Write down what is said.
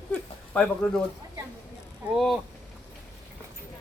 ไปบักโดน โอ้